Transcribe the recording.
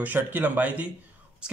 Shirt की लंबाई थी। उसके।